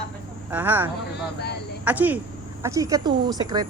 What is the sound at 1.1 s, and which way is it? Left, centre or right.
Speech, left.